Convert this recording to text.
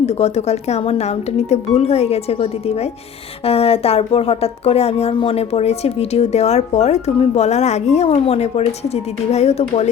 গতকালকে আমার নামটা নিতে ভুল হয়ে গেছে গো দিদিভাই। তারপর হঠাৎ করে আমি আর মনে পড়েছে ভিডিও দেওয়ার পর, তুমি বলার আগেই আমার মনে পড়েছে যে দিদিভাইও তো বলে।